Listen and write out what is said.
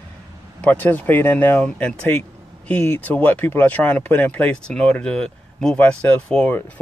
Participate in them and take heed to what people are trying to put in place in order to move ourselves forward.